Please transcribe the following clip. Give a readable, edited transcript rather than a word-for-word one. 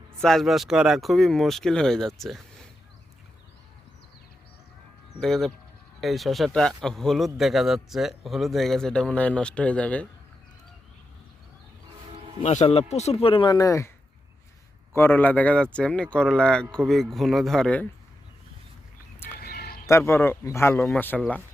চাষবাস করা খুবই মুশকিল হয়ে যাচ্ছে। দেখা যাচ্ছে এই শশাটা হলুদ দেখা যাচ্ছে, হলুদ হয়ে গেছে, এটা মনে হয় নষ্ট হয়ে যাবে। মাশাআল্লাহ প্রচুর পরিমাণে করলা দেখা যাচ্ছে। এমনি করলা খুবই ঘন ধরে, তারপরও ভালো মাশাআল্লাহ।